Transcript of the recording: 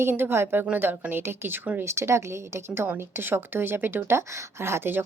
কিন্তু ভয় পাওয়ার কোনো দরকার নেই, এটা কিছুক্ষণ রেস্টে রাখলে এটা কিন্তু অনেকটা শক্ত হয়ে যাবে ডোটা। আর হাতে যখন